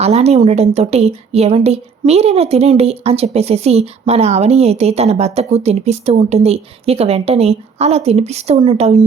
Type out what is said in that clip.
అలానే ఉండటంతో ఏవండి మీరైనా తినండి అని చెప్పేసేసి మన అవని అయితే తన భర్తకు తినిపిస్తూ ఉంటుంది. ఇక వెంటనే అలా తినిపిస్తూ ఉన్న.